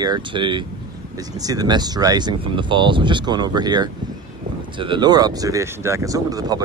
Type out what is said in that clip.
Here to, as you can see, the mist rising from the falls. We're just going over here to the lower observation deck. It's open to the public.